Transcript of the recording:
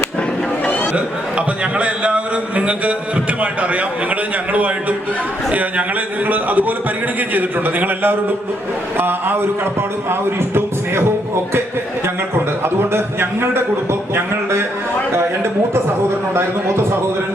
അപ്പൊ ഞങ്ങളെ എല്ലാവരും നിങ്ങൾക്ക് കൃത്യമായിട്ട് അറിയാം. നിങ്ങൾ ഞങ്ങളുമായിട്ടും ഞങ്ങളെ നിങ്ങൾ അതുപോലെ പരിഗണിക്കുകയും ചെയ്തിട്ടുണ്ട്. നിങ്ങൾ എല്ലാവരോടും ആ ഒരു കടപ്പാടും ആ ഒരു ഇഷ്ടവും സ്നേഹവും ഒക്കെ ഞങ്ങൾക്കുണ്ട്. അതുകൊണ്ട് ഞങ്ങളുടെ കുടുംബം, ഞങ്ങളുടെ എന്റെ മൂത്ത സഹോദരനുണ്ടായിരുന്നു. മൂത്ത സഹോദരൻ.